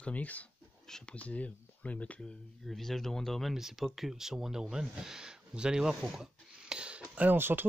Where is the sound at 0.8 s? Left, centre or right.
Centre.